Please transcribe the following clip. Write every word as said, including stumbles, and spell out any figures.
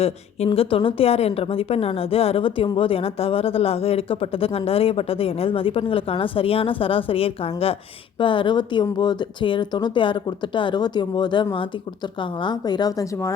இங்கு தொண்ணூற்றி ஆறு என்ற மதிப்பெண்ணானது அறுபத்தி ஒம்பது என தவறுதலாக எடுக்கப்பட்டது கண்டறியப்பட்டது எனில் மதிப்பெண்களுக்கான சரியான சராசரியை காண்க. இப்போ அறுபத்தி ஒம்பது, சரி, தொண்ணூற்றி ஆறு கொடுத்துட்டு அறுபத்தி ஒம்போதை மாற்றி கொடுத்துருக்காங்களாம். இப்போ இருபத்தஞ்சி.